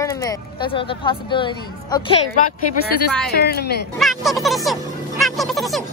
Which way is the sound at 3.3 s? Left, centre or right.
Left.